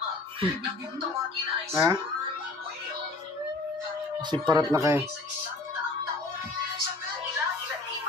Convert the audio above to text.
Ha? Kasi parat na kayo.